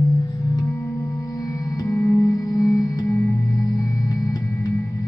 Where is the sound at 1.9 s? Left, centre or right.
Left.